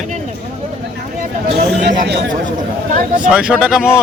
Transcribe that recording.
600 টাকা মন।